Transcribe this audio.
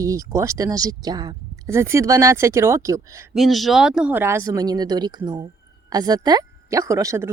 Їй кошти на життя. За ці 12 років він жодного разу мені не дорікнув. А зате я хороша дружина.